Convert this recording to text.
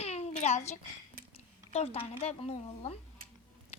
Birazcık. 4 tane de bunu alalım.